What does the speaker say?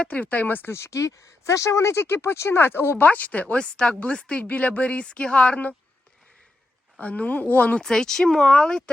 Та й маслючки. Це ще вони тільки починають. О, бачите, ось так блистить біля берізки гарно. А ну, о, ну цей чималий.